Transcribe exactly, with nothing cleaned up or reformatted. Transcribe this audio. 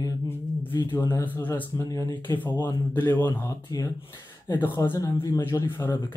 Vîdeo ne resmin yanî kêfa wan dilê wan hatiye. Dixwazin em vî mecalî fere bikin.